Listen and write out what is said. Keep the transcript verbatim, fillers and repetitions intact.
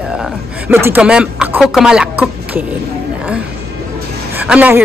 Mais t'es quand même accro comme à la cocaine. I'm not here.